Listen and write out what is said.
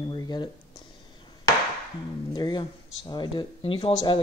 Where you get it. There you go. That's how I do it. And you can also add